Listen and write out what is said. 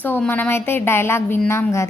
So మనమైతే dialogue విన్నాం కదా.